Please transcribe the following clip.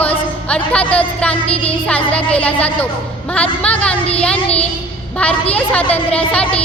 August अर्थातच क्रांती दिन साजरा केला जातो. महात्मा गांधी यांनी भारतीय स्वातंत्र्यासाठी.